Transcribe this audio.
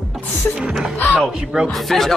No, she broke it. Fish.